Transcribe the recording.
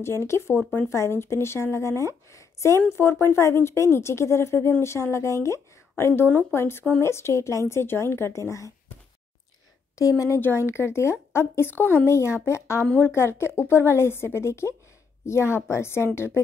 यानी कि 4.5 इंच पे निशान लगाना है। सेम 4.5 इंच पे नीचे की तरफ पे भी हम निशान लगाएंगे और इन दोनों पॉइंट्स को हमें स्ट्रेट लाइन से ज्वाइन कर देना है। तो ये मैंने ज्वाइन कर दिया। अब इसको हमें यहाँ पे arm hole curve के ऊपर वाले हिस्से पे देखिए यहाँ पर सेंटर पे।